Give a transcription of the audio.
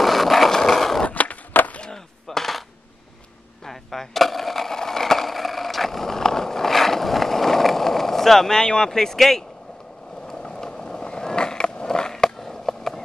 Oh, fuck. Alright, bye. What's up, man? You want to play skate?